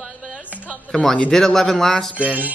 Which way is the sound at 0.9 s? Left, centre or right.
Centre.